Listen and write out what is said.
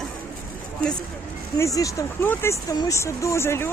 Не зіштовхнутись, тому що дуже людно.